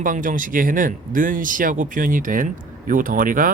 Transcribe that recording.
방정식의 해는 는 C하고 표현이 된 요 덩어리가.